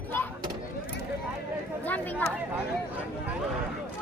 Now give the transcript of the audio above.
Jumping.